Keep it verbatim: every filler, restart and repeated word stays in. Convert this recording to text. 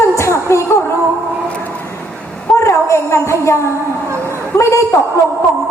ฉากนี้ก็รู้ ว่าเราเองนันทยา ไม่ได้ตกลงปลง